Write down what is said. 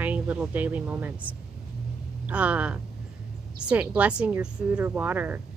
Tiny little daily moments. Blessing your food or water.